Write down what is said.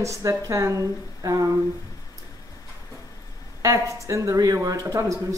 That can act in the real world autonomously.